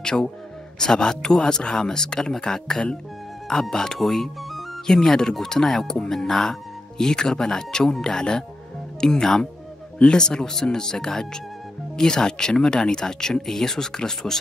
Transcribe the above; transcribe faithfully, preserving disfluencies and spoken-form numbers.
ሰባቱ አጽርሐ መስቀል መካከል አባት ሆይ የሚያደርጉትን አያውቁምና ይቅር በላቸው እንዳለ፣ እኛም ለጸሎት ስንዘጋጅ ጌታችን መድኃኒታችን ኢየሱስ ክርስቶስ።